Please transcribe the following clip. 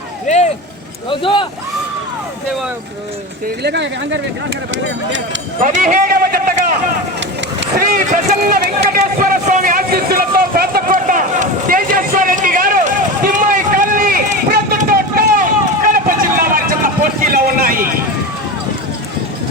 17వ జతగా శ్రీ ప్రసన్న వెంకటేశ్వర స్వామి ఆశీస్సులతో పాతకోట తేజేశ్వరరెడ్డి గారు, తిమ్మాయి కాలనీ, ప్రొద్దుటూరు టౌన్, కడప జిల్లా వారి జత పోటీలో ఉన్నాయి.